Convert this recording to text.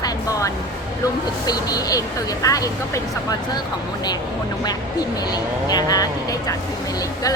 ฟนบอลรวมถึงปีนี้เองโตโยต้าเองก็เป็นสปอนเซอร์ของโมโนแม็กพรีเมียร์ลีกนะคะที่ได้จัดพรีเมียร์ลีกก็